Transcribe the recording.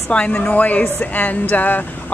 Find the noise and